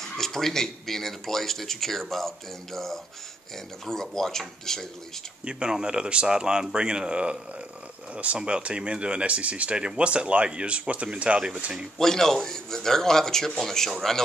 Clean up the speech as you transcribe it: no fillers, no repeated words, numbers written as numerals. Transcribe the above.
It's pretty neat being in a place that you care about and grew up watching, to say the least. You've been on that other sideline bringing a Sunbelt team into an SEC stadium. What's that like? What's the mentality of a team? Well, you know, they're going to have a chip on their shoulder. I know.